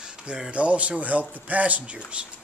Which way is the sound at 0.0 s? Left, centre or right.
Centre.